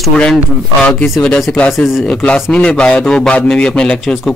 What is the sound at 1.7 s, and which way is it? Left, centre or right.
Speech, centre.